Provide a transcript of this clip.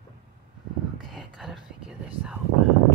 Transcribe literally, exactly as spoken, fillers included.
Okay, I gotta figure this out.